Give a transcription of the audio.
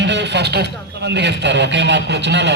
First వస్తే అంతమందికి ఇస్తారు, ఒకే మార్కులు వచ్చినా.